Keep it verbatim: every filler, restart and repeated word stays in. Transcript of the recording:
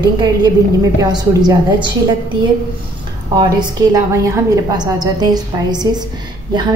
कर लिए। भिंडी में प्याज थोड़ी ज़्यादा अच्छी लगती है। और इसके अलावा यहाँ मेरे पास आ जाते हैं स्पाइसेस। यहाँ।